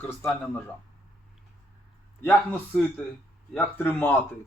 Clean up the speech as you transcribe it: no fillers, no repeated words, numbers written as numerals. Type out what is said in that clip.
Використання ножа. Як носити, як тримати.